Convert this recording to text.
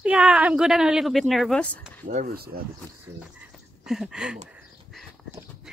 Yeah, I'm good and a little bit nervous. Nervous? Yeah, this is normal.